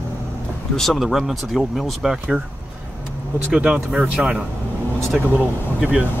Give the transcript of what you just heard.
Here's some of the remnants of the old mills back here. Let's go down to Mericina. Let's take a little, I'll give you